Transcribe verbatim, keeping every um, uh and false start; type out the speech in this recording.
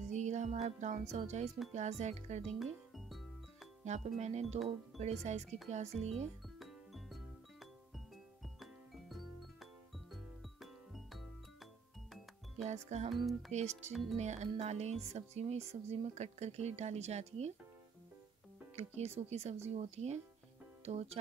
ज़ीरा हमारा ब्राउन सा हो जाए, इसमें प्याज ऐड कर देंगे। यहाँ पे मैंने दो बड़े साइज़ की प्याज ली है। प्याज का हम पेस्ट ना लें इस सब्ज़ी में, इस सब्ज़ी में कट करके ही डाली जाती है क्योंकि ये सूखी सब्ज़ी होती है। तो।